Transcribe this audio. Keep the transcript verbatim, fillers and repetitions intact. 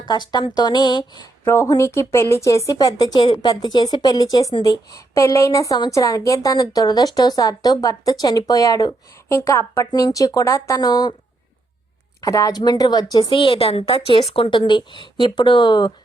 కష్టంతోనే రోహిణికి పెళ్లి చేసి పెద్ద చే పెద్ద చేసి పెళ్లి చేసింది. పెళ్ళైన సంవత్సరానికే తన దురదృష్టవశాత్తు భర్త చనిపోయాడు. ఇంకా అప్పటి నుంచి కూడా తను రాజమండ్రి వచ్చేసి ఇదంతా చేసుకుంటుంది. ఇప్పుడు.